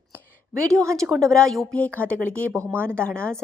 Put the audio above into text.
Video ಹಂಚಿಕೊಂಡವರ UPI ಖಾತೆಗಳಿಗೆ ಬಹುಮಾನದ ಹಣ.